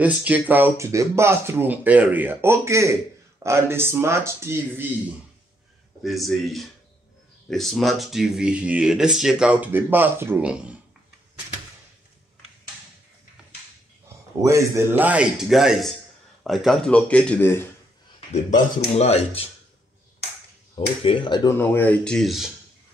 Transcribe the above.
Let's check out the bathroom area. Okay, and the smart TV. There's a smart TV here. Let's check out the bathroom. Where is the light, guys? I can't locate the bathroom light. Okay, I don't know where it is.